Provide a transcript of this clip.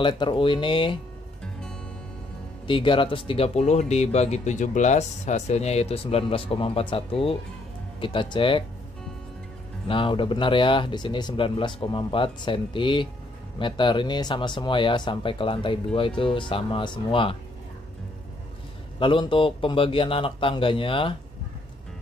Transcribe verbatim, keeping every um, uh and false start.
Letter U ini tiga ratus tiga puluh dibagi tujuh belas, hasilnya yaitu sembilan belas koma empat satu. Kita cek. Nah, udah benar ya, di sini sembilan belas koma empat sentimeter. Ini sama semua ya, sampai ke lantai dua itu sama semua. Lalu untuk pembagian anak tangganya,